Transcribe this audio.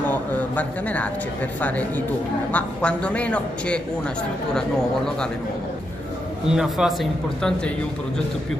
Barcamenarci per fare i turni, ma quantomeno c'è una struttura nuova, un locale nuovo. Una fase importante di un progetto più